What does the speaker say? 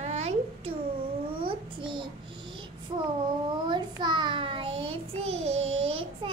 1 2 3 4 5 6.